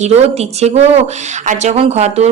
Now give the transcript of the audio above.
রোদ দিচ্ছে গো। আর যখন ঘর দোর।